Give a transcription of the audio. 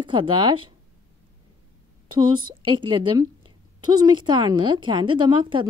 Kadar tuz ekledim. Tuz miktarını kendi damak tadına